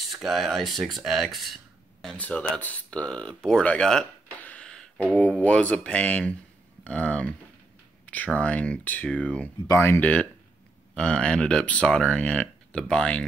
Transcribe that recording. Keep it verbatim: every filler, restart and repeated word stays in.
Sky i six X. And so that's the board I got. It was a pain um, trying to bind it. Uh, I ended up soldering it. The bind.